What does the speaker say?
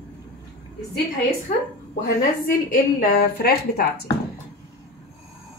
الزيت هيسخن وهنزل الفراخ بتاعتي.